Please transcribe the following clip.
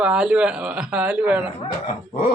പാല് വേണം.